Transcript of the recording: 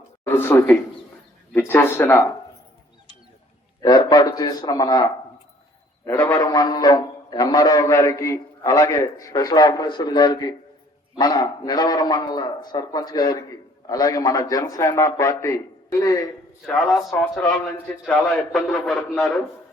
సదస్సుకి విచ్చేసిన ఏర్పాటు చేసిన మన నిడమర్రు మండలం ఎంఆర్ఓ గారికి, అలాగే స్పెషల్ ఆఫీసర్ గారికి, మన నిడమర్రు మండల సర్పంచ్ గారికి, అలాగే మన జనసేన పార్టీ చాలా సంవత్సరాల నుంచి చాలా ఇబ్బందులు పడుతున్నారు.